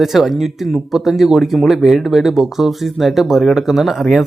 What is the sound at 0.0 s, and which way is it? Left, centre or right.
Speech, centre.